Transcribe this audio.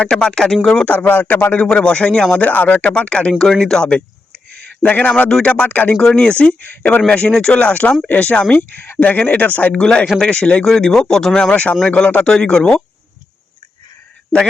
একটা part cutting করব, তারপর আরেকটা পার্টের উপরে বসাই নিয়ে আমাদের আরও একটা পার্ট কাটিং করে নিতে হবে। দেখেন আমরা দুইটা পার্ট কাটিং করে নিয়েছি। এবার মেশিনে চলে আসলাম, এসে আমি দেখেন এটার সাইডগুলো এখান থেকে সেলাই করে দিব। প্রথমে আমরা সামনের গলাটা তৈরি করব। দেখেন।